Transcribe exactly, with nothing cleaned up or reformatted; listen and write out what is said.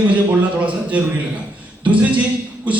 मुझे बोलना थोड़ा सा जरूरी लगा। दूसरी चीज, कुछ।